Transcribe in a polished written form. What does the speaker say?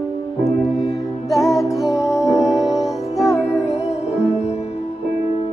Back of the room.